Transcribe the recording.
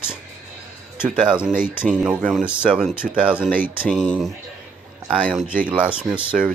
2018, November the 7th, 2018. I am Jake Locksmith Service.